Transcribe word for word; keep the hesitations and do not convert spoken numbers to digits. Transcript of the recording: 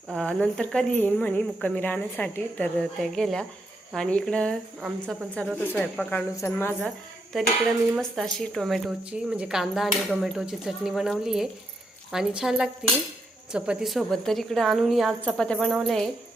नंतर कधी येईन म्हणे मुक्कामी राहण्यासाठी, तर त्या गेल्या. आणि इकडं आमचा पण चालू होता स्वयंपाक, आणूचा आणि माझा. तर इकडं मी मस्त अशी टोमॅटोची, म्हणजे कांदा आणि टोमॅटोची चटणी बनवली आहे आणि छान लागते चपातीसोबत. तर इकडं आणून आज चपात्या बनवल्या आहे.